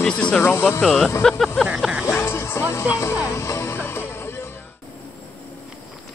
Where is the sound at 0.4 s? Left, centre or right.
Left.